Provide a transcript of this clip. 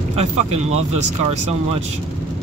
I fucking love this car so much.